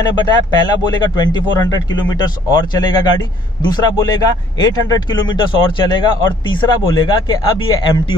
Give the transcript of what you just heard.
मैंने बताया, पहला बोलेगा 2400 किलोमीटर्स और चलेगा गाड़ी, दूसरा बोलेगा 800 किलोमीटर्स और चलेगा, और तीसरा बोलेगा कि अब ये एम्प्टी।